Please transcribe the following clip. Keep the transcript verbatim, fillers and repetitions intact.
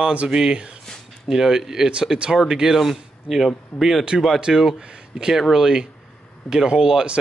Cons would be, you know, it's, it's hard to get them, you know, being a two by two, you can't really get a whole lot.